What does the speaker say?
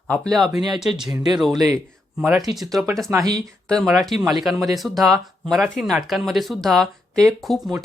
आपल्या अभिनयाचे झेंडे रोवले. मराठी चित्रपटच नाही तर मराठी मालिकांमध्ये सुद्धा, मराठी नाटकांमध्ये सुद्धा ते खूप मोठ्या.